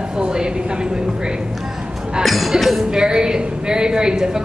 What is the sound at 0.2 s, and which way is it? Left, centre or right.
Speech, right.